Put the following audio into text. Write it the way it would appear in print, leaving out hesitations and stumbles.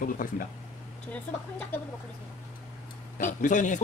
껴보도록 하겠습니다. 저는 수박 혼자 깨보도록 하겠습니다. 자, 우리 서현이.